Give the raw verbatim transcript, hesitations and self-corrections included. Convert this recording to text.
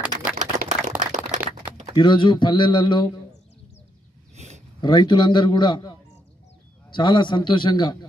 ఈరోజు పల్లెలలో రైతులందరూ కూడా చాలా సంతోషంగా.